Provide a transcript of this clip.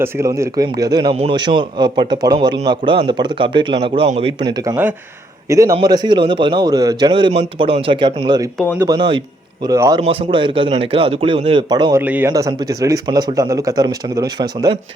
ரசிகர்கள் வந்து இருக்கவே முடியாது. ஏன்னா 3 வருஷம் பட்ட படம் வரலனா கூட, அந்த படத்துக்கு அப்டேட் இல்லைனா கூட அவங்க வெயிட் பண்ணிட்டு இருக்காங்க. இதே நம்ம ரசிகர்கள் வந்து பார்த்தீங்கன்னா ஒரு ஜனவரி மந்த் படம் வந்துச்சா கேப்டன் மில்லர், இப்போ வந்து பார்த்தீங்கன்னா ஒரு 6 மாதம் கூட ஆயிருக்காதுன்னு நினைக்கிறேன். அதுக்குள்ளேயே வந்து படம் வரலையே, ஏன்டா Sun pictures release பண்ணல சொல்லிட்டு அந்த அளவுக்கு கத்த ஆரம்பிச்சிட்டாங்க தனுஷ் ஃபேன்ஸ் வந்து.